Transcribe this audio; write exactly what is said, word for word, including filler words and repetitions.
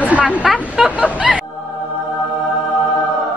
Mantap.